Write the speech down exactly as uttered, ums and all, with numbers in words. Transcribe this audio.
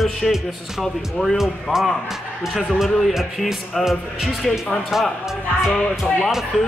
Shake. This is called the Oreo Bomb, which has a, literally a piece of cheesecake on top. So it's a lot of food.